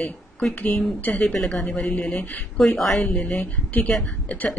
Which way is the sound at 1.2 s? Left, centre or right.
Centre.